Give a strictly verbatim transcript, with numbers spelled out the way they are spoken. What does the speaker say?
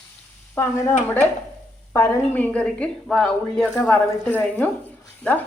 അപ്പം അങ്ങനെ നമ്മുടെ പരൽ മീൻകറിക്ക് ഉള്ളിയൊക്കെ വറവിട്ട് കഴിഞ്ഞു. ഇതാ.